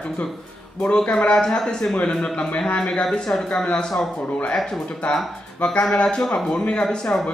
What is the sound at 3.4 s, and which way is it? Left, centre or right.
Speech, centre.